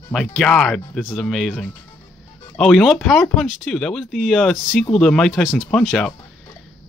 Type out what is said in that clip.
My God, this is amazing. Oh, you know what? Power Punch 2. That was the sequel to Mike Tyson's Punch-Out.